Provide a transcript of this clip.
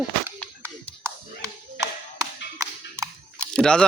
রাজা।